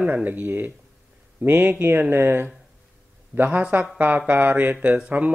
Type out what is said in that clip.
උගන්වන්න ගියේ මේ කියන දහසක් ආකාරයට.